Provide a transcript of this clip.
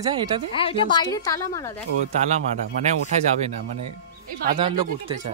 যায় এটাতে? হ্যাঁ, এটা বাইরে তালা মারা, দেখো। ও তালা মারা, মানে ওঠা যাবে না, মানে সাধারণ লোক উঠতে চায়।